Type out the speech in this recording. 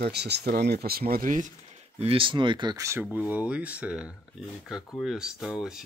Так со стороны посмотреть. Весной как все было лысое и какое стало.